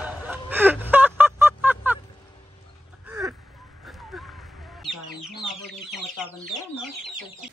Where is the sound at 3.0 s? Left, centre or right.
Centre.